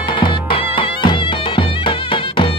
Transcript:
(no speech)